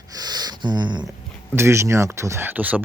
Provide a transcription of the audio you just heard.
Движняк тут. То.